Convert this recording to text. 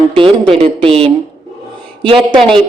தேர்ந்தெடுத்தேன். எத்தனை